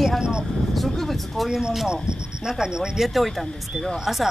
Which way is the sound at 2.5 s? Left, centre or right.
Centre.